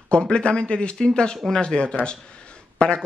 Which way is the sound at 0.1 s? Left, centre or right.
Left.